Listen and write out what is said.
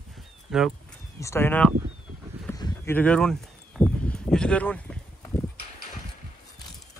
Nope. You staying out? You the good one? You the good one?